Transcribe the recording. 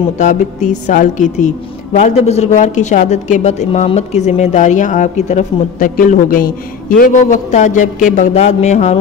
मुताबिक 30 साल की थी। वालिद बुज़ुर्गवार की शहादत के बाद इमामत की ज़िम्मेदारियाँ आपकी तरफ मुंतकिल हो गईं। ये वो वक्त था जबकि बगदाद में हारून।